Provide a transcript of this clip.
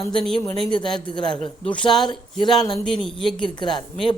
நந்தனியும் இணைந்து தயாரித்திருக்கிறார்கள். துஷார் ஹிராநந்தானி இயக்கியிருக்கிறார். மே.